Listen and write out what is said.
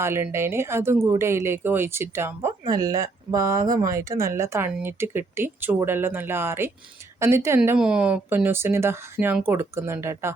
പാലുണ്ടതിന് അതും കൂടി അതിലേക്ക് ഒഴിച്ചിട്ടാകുമ്പോൾ നല്ല പാകമായിട്ട് നല്ല തണിഞ്ഞിട്ട് കിട്ടി, ചൂടെല്ലാം നല്ല ആറി. എന്നിട്ട് എന്റെ പൊന്നൂസിന് ഇതാ ഞാൻ കൊടുക്കുന്നുണ്ട് കേട്ടോ.